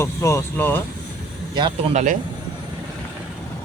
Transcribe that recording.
Slow slow, జాగ్రత్తగా ఉండాలి.